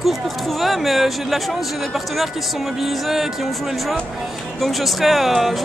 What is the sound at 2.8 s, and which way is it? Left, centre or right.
Speech, centre.